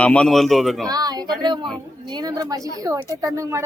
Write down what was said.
ಅಮ್ಮನ ಮೊದಲು ತಗೋಬೇಕು ನಾವು. ಯಾಕಂದ್ರೆ ಏನಂದ್ರೆ ಮಜ್ಜಿಗೆ ಹೊಟ್ಟೆ ತಣ್ಣಗ್.